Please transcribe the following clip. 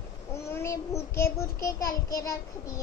उन्होंने बुरके बुरके करके रख दिए।